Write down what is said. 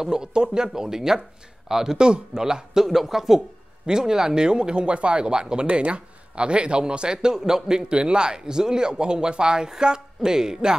Tốc độ tốt nhất và ổn định nhất. Thứ tư đó là tự động khắc phục. Ví dụ như là nếu một cái home wifi của bạn có vấn đề nhá, cái hệ thống nó sẽ tự động định tuyến lại dữ liệu qua home wifi khác để đảm